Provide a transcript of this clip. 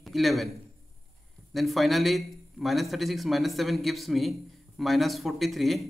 11. Then finally minus 36 minus 7 gives me minus 43.